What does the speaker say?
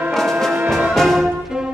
(no speech)